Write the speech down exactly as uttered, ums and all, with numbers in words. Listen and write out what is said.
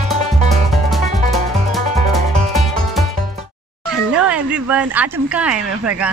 Hello everyone, आज हम कहाँ आए हैं?